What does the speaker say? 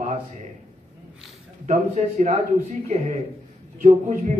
पास है। दम से सिराज उसी के है, जो कुछ भी।